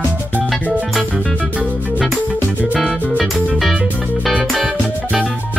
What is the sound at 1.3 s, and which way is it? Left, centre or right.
Music, centre.